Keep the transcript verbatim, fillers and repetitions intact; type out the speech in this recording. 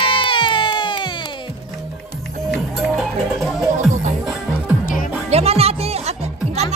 Diyan man natin, at.